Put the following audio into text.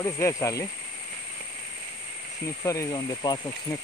What is there, Charlie? Sniffer is on the path of sniff.